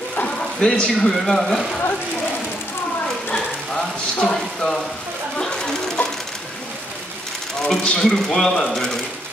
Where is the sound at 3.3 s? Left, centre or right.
Left.